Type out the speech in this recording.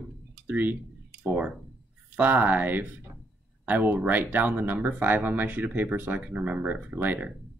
3, 4, 5. I will write down the number 5 on my sheet of paper so I can remember it for later.